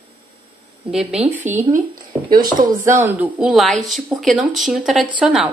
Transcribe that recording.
Ele é bem firme. Eu estou usando o light porque não tinha o tradicional.